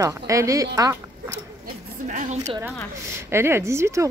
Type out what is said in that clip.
Alors, elle est à 18 €.